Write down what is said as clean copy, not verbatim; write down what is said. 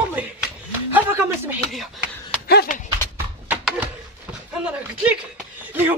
أمي عافاك أمي سمحي لي، عافاك. أنا راه قلت لك اليوم.